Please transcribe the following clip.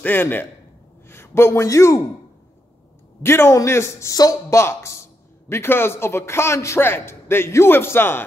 That. But when you get on this soapbox because of a contract that you have signed,